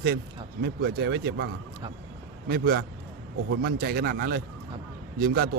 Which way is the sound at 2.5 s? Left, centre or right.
Right.